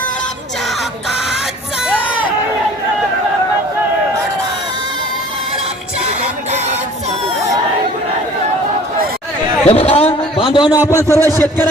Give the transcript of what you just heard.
हे बघा बांधवांनो, आपण सर्व शेतकरी.